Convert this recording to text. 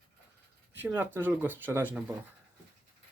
Myślimy nad tym, żeby go sprzedać, no bo.